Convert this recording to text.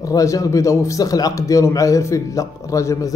الرجاء البيضاوي فسخ العقد ديالو مع هيرفي؟ لا، الرجاء مازال.